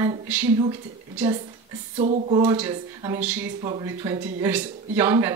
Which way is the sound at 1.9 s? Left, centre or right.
Right.